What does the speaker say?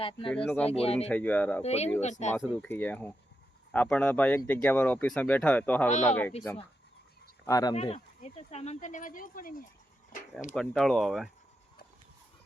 ફિલ્ડનું કામ બોરિંગ થઈ ગયું યાર, આખો દિવસ માથું દુખી જાય. હું આપણને ભાઈ એક જગ્યા પર ઓફિસમાં બેઠા હોય તો સારું લાગે, એકદમ આરામથી. એ તો સામાન તો લેવા જવું પડે ને. એમ કંટાળો આવે.